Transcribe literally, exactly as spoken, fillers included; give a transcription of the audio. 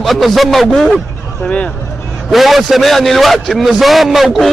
يبقى النظام موجود. تمام. وهو سامعني دلوقتي، النظام موجود.